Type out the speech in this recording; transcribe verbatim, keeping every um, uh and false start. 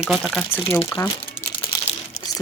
Taka cegiełka. Z